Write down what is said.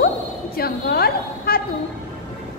જંગલ હતું.